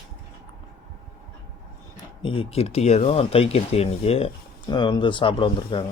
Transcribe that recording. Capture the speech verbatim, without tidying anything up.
இன்றைக்கி கிருத்திகை, அதுவும் தை கிருத்திகை இன்றைக்கி வந்து சாப்பிட வந்திருக்காங்க.